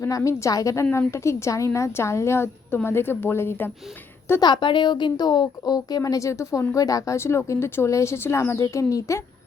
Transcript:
আমি জায়গাটার নামটা ঠিক জানি না, জানলে হয়তো তোমাদেরকে বলে দিতাম। তো তারপরেও কিন্তু ওকে মানে যেহেতু ফোন করে ডাকা হয়েছিলো, ও কিন্তু চলে এসেছিলো আমাদেরকে নিতে।